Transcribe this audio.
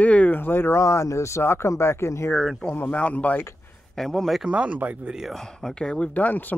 Do later on is I'll come back in here on my mountain bike and we'll make a mountain bike video. Okay, we've done some.